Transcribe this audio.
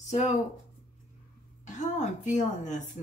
So, how I'm feeling this